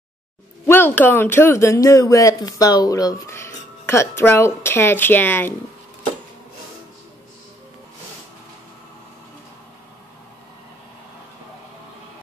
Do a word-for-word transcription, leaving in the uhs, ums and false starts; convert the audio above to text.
Welcome to the new episode of Cutthroat Kitchen.